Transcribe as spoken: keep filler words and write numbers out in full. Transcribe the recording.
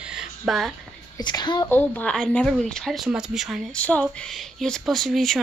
But it's kind of old, but I never really tried it, so I'm about to be trying it. So you're supposed to be trying.